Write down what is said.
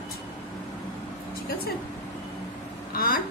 ঠিক আছে, 8।